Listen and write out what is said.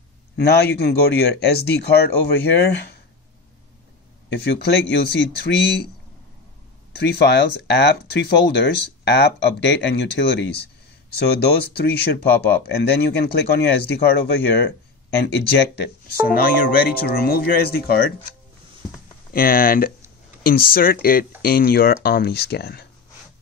Now you can go to your SD card over here. If you click, you'll see three files, app, three folders, app, update, and utilities. So those three should pop up, and then you can click on your SD card over here and eject it. So now you're ready to remove your SD card and insert it in your OmniScan.